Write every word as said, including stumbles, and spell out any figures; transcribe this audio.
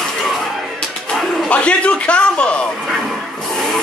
I can't do a combo!